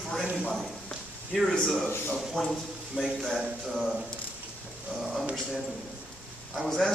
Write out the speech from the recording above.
For anybody. Here is a point to make that understandable. I was asked.